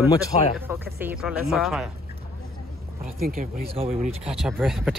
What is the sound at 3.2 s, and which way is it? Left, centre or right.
Speech, right.